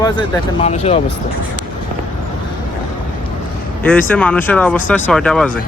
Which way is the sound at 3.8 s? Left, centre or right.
Centre.